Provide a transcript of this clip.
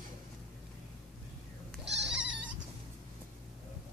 (no speech)